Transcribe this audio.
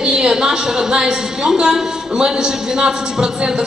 И наша родная сестренка, менеджер 12%